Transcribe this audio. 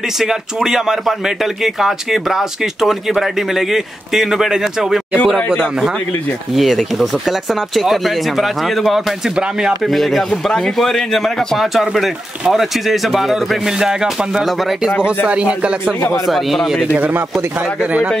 सिंगार चूड़ी हमारे पास मेटल की, कांच की, ब्रास की, स्टोन की वैरायटी मिलेगी। 3 रुपए डजन से, वो भी ये पूरा गोदाम है। हाँ देख लीजिए। ये देखिए दोस्तों कलेक्शन आप चेक कर लीजिए। फैंसी ब्रा चाहिए तो और फैंसी ब्रा में यहाँ पे मिलेगी आपको। ब्रा की कोई रेंज है, मैंने कहा 5 रुपए और अच्छी से 12 रुपए मिल जाएगा, 15 मतलब वैरायटीज बहुत सारी हैं, कलेक्शन बहुत सारी है। ये देखिए अगर मैं आपको दिखाई दे रहे हैं ना।